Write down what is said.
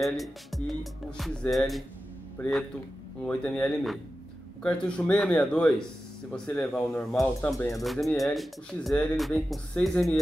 e o XL preto com 8,5 ml. O cartucho 662, se você levar o normal, também é 2 ml. O XL ele vem com 6 ml.